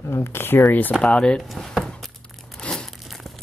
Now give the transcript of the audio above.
I'm curious about it.